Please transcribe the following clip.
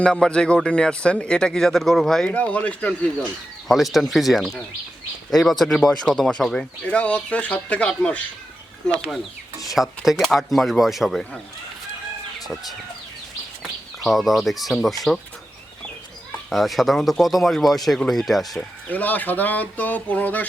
Number যে গরুটি নিয়ে আসছেন, এটা কি জাতের গরু ভাই? এটা হলস্টাইন ফ্রিজিয়ান। Holstein Friesian. হ্যাঁ। এই বাচ্চাটির বয়স কত মাস হবে? এটা হচ্ছে 7 থেকে 8 মাস প্লাস মাইনাস। 7 থেকে 8 মাস বয়স হবে। হ্যাঁ। আচ্ছা আচ্ছা, খাওয়া দাওয়া দেখছেন দর্শক। সাধারণত কত মাস বয়সে এগুলো হিটে আসে? এগুলো সাধারণত 15 থেকে